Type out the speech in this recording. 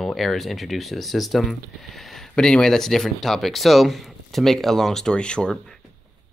Errors introduced to the system. But anyway, that's a different topic. So, to make a long story short,